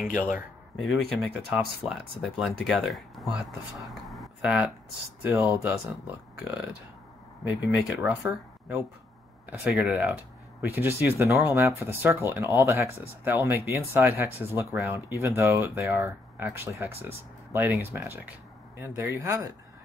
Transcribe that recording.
Angular. Maybe we can make the tops flat so they blend together. What the fuck? That still doesn't look good. Maybe make it rougher? Nope. I figured it out. We can just use the normal map for the circle in all the hexes. That will make the inside hexes look round, even though they are actually hexes. Lighting is magic. And there you have it.